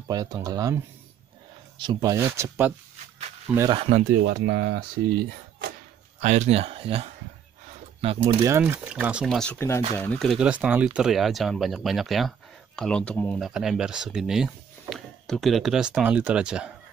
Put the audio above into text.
Supaya tenggelam, supaya cepat merah nanti warna si airnya ya. Nah, kemudian langsung masukin aja. Ini kira-kira setengah liter ya, jangan banyak-banyak ya. Kalau untuk menggunakan ember segini itu kira-kira setengah liter aja.